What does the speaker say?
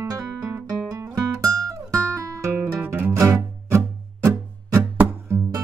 (no speech)